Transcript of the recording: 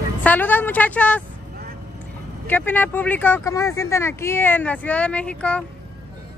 Saludos, muchachos. ¿Qué opina el público? ¿Cómo se sienten aquí en la Ciudad de México?